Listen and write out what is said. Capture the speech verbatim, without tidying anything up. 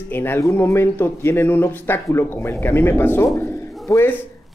En algún momento tienen un obstáculo como el que a mí me pasó, pues